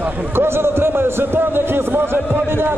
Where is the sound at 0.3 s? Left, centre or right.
Right.